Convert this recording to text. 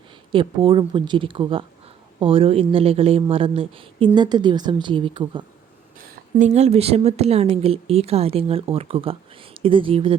എപ്പോഴും പുഞ്ചിരിക്കുക. ഓരോ ഇന്നലെകളെയും മറന്ന് ഇന്നത്തെ ദിവസം ജീവിക്കുക. നിങ്ങൾ വിഷമത്തിലാണെങ്കിൽ ഈ കാര്യങ്ങൾ ഓർക്കുക. ഇത് ജീവിതത്തിൽ.